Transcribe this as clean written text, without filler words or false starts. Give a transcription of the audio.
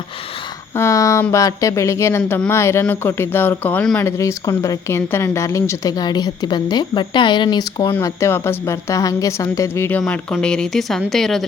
ಬಟ್ಟೆ ಬೆಳಿಗ್ಗೆ ನನ್ನ ತಮ್ಮ ಐರನ್ ಕೊಟ್ಟಿದ್ದ, ಅವ್ರು ಕಾಲ್ ಮಾಡಿದ್ರು ಈಸ್ಕೊಂಡು ಬರೋಕ್ಕೆ ಅಂತ. ನನ್ನ ಡಾರ್ಲಿಂಗ್ ಜೊತೆ ಗಾಡಿ ಹತ್ತಿ ಬಂದೆ. ಬಟ್ಟೆ ಐರನ್ ಈಸ್ಕೊಂಡು ಮತ್ತೆ ವಾಪಸ್ ಬರ್ತಾ ಹಾಗೆ ಸಂತೆದು ವೀಡಿಯೋ ಮಾಡಿಕೊಂಡೆ. ಈ ರೀತಿ ಸಂತೆ ಇರೋದ್ರಿಂದ.